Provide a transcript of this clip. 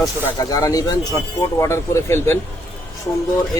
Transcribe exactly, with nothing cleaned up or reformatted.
টাকা। যারা নেবেন ঝটপট অর্ডার করে ফেলবেন। সুন্দর।